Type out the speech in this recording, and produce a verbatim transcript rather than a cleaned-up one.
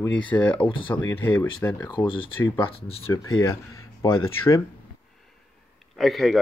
We need to alter something in here which then causes two buttons to appear by the trim. Okay guys.